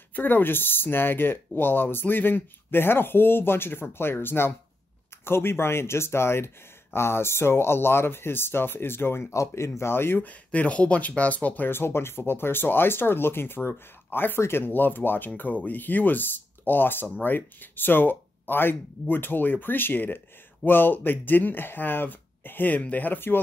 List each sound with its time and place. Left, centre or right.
0.1 s speech: left
9.3 s speech: left
9.8 s speech: left
10.2 s speech: left
11.7 s speech: left